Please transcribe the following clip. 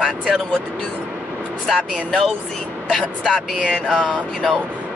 Trying to tell them what to do. Stop being nosy. Stop being, you know,